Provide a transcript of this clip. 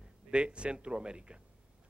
de Centroamérica.